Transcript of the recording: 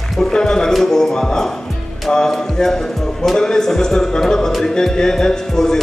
ಪುಟ್ಟಣ್ಣ ನಗದು ಬಹುಮಾನ, ಮೊದಲನೇ ಸೆಮಿಸ್ಟರ್ ಕನ್ನಡ ಪತ್ರಿಕೆ KNH 40.